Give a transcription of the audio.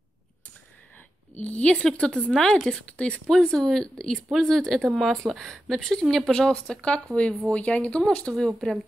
Если кто-то знает, если кто-то использует это масло, напишите мне, пожалуйста, как вы его. Я не думаю, что вы его прям